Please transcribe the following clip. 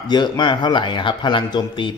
เยอะมากเท่าไหร่ครับพลังโจมตี